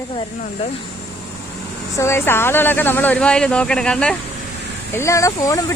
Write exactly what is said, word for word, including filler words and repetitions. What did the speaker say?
വരുന്നുണ്ട്. So guys, ആളുകളൊക്കെ നമ്മൾ ഒരുമാതിരി നോക്കണം, കാരണം എല്ലാവരും ഫോണും.